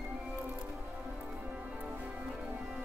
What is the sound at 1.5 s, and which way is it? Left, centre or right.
Music, right.